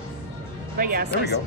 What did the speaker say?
But yes, there we go.